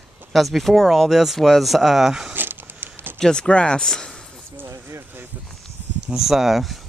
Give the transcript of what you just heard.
Because before all this was just grass. So.